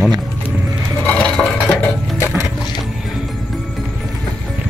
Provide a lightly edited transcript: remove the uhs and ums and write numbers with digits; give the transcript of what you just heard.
Nè.